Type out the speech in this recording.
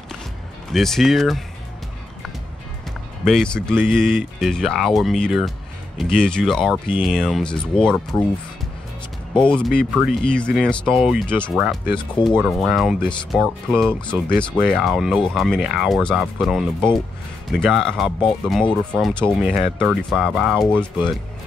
This here basically is your hour meter. It gives you the RPMs. It's waterproof. It's supposed to be pretty easy to install. You just wrap this cord around this spark plug, so this way I'll know how many hours I've put on the boat. The guy I bought the motor from told me it had 35 hours, but